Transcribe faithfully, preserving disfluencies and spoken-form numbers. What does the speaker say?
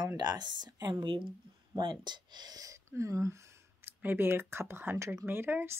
Us, and we went mm, maybe a couple hundred meters.